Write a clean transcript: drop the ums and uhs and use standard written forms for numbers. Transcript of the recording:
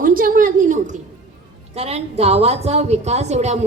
भाऊंच्या मनातली नव्हती, कारण गावाचा विकास एवढ्या.